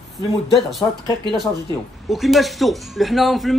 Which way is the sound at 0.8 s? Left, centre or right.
Centre.